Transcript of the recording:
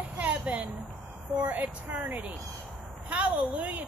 Heaven for eternity. Hallelujah.